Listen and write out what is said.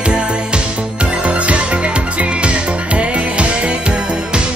Guy. Till I get you. Hey, hey, guy.